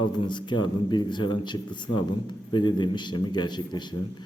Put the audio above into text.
Aldığınız kağıdın bilgisayardan çıktısını alın ve dediğim işlemi gerçekleştirin.